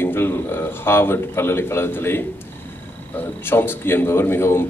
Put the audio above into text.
Harvard பல்கலைக்கழகத்திலே Chomsky என்பவர் மிகவும்